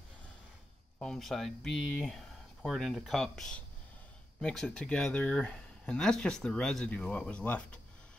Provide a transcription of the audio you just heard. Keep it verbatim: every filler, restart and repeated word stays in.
Foamcide B, pour it into cups, mix it together, and that's just the residue of what was left.